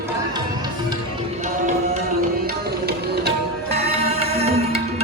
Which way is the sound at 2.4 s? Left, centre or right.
Right.